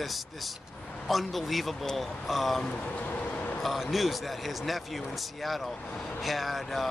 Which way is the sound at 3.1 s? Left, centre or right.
Left.